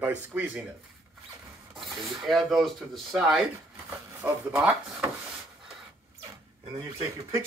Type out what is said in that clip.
By squeezing it. So you add those to the side of the box, and then you take your